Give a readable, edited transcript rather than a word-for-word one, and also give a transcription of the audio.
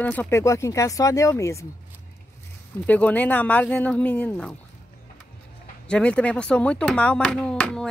Só pegou aqui em casa, só deu mesmo. Não pegou nem na Mara, nem nos meninos, não. Jamile também passou muito mal, mas não.